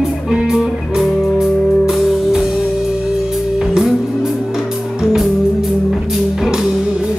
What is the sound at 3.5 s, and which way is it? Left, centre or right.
Music, centre.